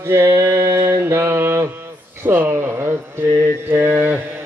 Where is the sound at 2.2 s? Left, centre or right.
Right.